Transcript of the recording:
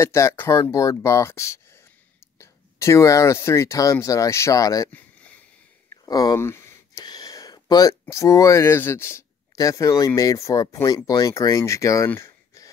Hit that cardboard box 2 out of 3 times that I shot it. But for what it is, it's definitely made for a point-blank range gun.